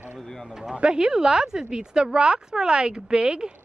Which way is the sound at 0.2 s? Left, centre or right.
Centre.